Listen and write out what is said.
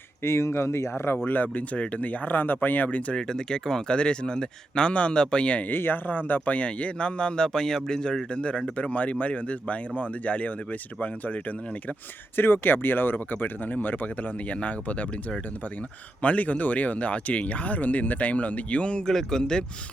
இவங்க வந்து யாரா உள்ள அப்படின்னு சொல்லிட்டு வந்து யாரா அந்த பையன் அப்படின்னு சொல்லிட்டு வந்து கேட்குவாங்க. கதிரேசன் வந்து நான் தான் அந்த பையன், ஏ யாரா அந்த பையன், ஏ நான் தான் அந்த பையன் அப்படின்னு சொல்லிட்டு வந்து ரெண்டு பேரும் மாறி மாறி வந்து பயங்கரமாக வந்து ஜாலியாக வந்து பேசிட்டு இருப்பாங்கன்னு சொல்லிட்டு வந்து நினைக்கிறேன். சரி ஓகே, அப்படியெல்லாம் ஒரு பக்கம் போயிட்டு இருந்தாலும் மறு பக்கத்தில் வந்து என்ன ஆக போகுது அப்படின்னு சொல்லிட்டு வந்து பார்த்தீங்கன்னா மல்லிக்கு வந்து ஒரே வந்து ஆச்சரியம், யார் வந்து இந்த டைமில் வந்து இவங்களுக்கு வந்து